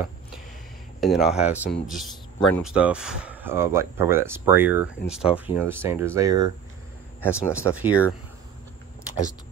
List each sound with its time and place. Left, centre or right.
1.0 s speech: centre
7.2 s speech: centre
7.7 s speech: centre